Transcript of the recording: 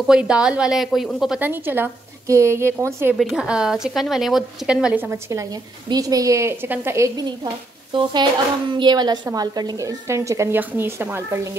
कोई दाल वाला है, कोई उनको पता नहीं चला कि ये कौन से चिकन वाले हैं, वो चिकन वाले समझ के लाई हैं। बीच में ये चिकन का एक भी नहीं था। तो खैर अब हम ये वाला इस्तेमाल कर लेंगे, इंस्टेंट चिकन यखनी इस्तेमाल कर लेंगे।